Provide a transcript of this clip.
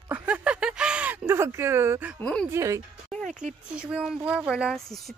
Donc, vous me direz. Avec les petits jouets en bois, voilà, c'est super.